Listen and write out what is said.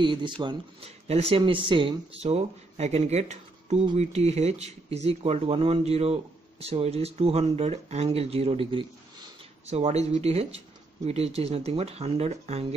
This one LCM is same, so I can get 2 VTH is equal to 110, so it is 200 angle 0 degree. So what is VTH? VTH is nothing but 100 angle.